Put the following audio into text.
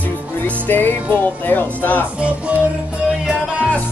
Really stable. Teo, stop.